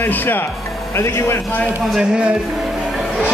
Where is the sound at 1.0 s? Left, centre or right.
Left.